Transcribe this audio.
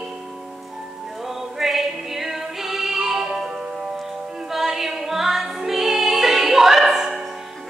No great beauty, but he wants me. Say what?